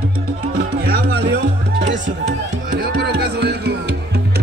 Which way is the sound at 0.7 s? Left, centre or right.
Right.